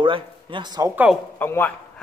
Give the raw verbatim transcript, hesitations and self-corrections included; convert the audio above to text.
Đây nhá, sáu cầu ở ngoại.